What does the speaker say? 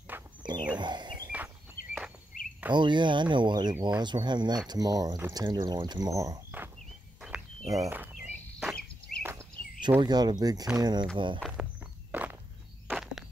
Oh yeah, I know what it was. We're having that tomorrow, the tenderloin tomorrow. Troy got a big can of